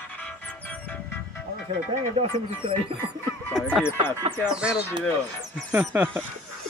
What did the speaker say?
Se le caen el dedo, hace mucho extraño. Así queda menos video.